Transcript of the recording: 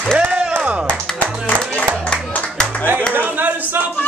Yeah! Hey, y'all notice something?